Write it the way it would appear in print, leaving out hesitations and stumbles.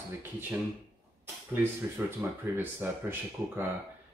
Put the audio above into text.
To the kitchen. Please refer to my previous pressure cooker.